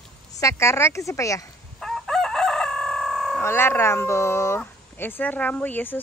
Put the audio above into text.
Sacarráquese para allá. Hola, Rambo. Ese es Rambo y ese es